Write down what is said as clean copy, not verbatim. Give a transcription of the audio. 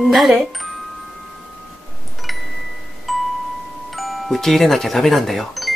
誰？受け入れなきゃダメなんだよ。